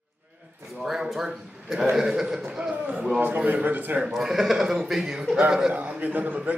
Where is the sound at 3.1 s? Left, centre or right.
Right.